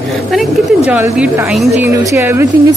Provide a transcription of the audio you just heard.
ମାନେ କେତେ ଜଲ୍ଦି ଟାଇମ୍ ଚେଞ୍ଜ ହଉଛି, ଏଭ୍ରିଥିଙ୍ଗ।